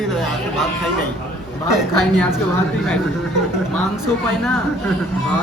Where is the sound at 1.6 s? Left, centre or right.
Centre.